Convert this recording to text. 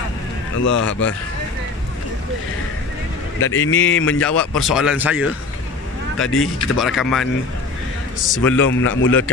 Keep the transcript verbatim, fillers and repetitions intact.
Allah Akbar. Dan ini menjawab persoalan saya tadi kita buat rakaman sebelum nak mulakan.